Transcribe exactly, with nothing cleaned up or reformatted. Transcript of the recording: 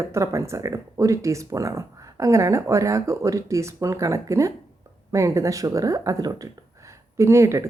എത്ര പഞ്ചസാര ഇടും? ഒരു ടീസ്പൂണാണോ? അങ്ങനെയാണ് ഒരാൾക്ക് ഒരു ടീസ്പൂൺ കണക്കിന് വേണ്ടുന്ന ഷുഗർ അതിലോട്ടിട്ടു. പിന്നീട്.